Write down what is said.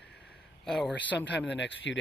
Or sometime in the next few